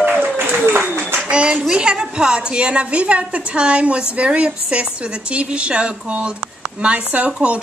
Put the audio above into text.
And we had a party, and Aviva at the time was very obsessed with a TV show called My So-Called